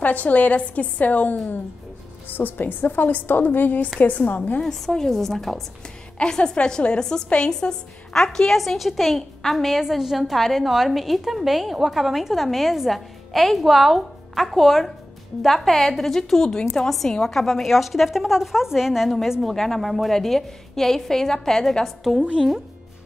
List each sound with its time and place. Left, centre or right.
0.0 s a woman's voice: left
4.6 s a woman's voice: centre
6.1 s a woman's voice: centre
8.5 s a woman's voice: centre
19.4 s a woman's voice: centre